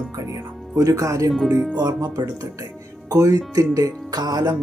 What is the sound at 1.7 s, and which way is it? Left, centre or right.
Speech, right.